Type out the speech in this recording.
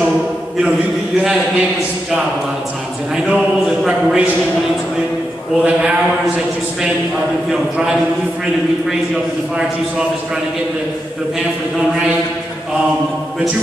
You had a thankless job a lot of times, and I know all the preparation that went into it, all the hours that you spent, driving Efren and me crazy up in the fire chief's office trying to get the pamphlet done right. But you